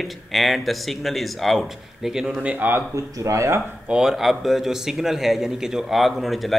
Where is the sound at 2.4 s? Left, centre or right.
Right.